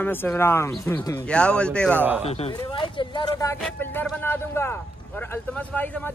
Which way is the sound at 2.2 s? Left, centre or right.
Centre.